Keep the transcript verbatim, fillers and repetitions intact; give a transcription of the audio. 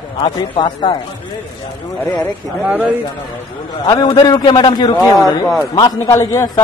आखिरी पास्ता है। अरे अरे किधर? हमारा ही। अभी उधर ही रुकिए मैडम जी, रुकिए उधर ही। मास्क निकाल लीजिए।